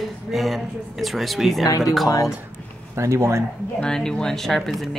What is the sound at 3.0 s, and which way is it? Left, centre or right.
Speech, right.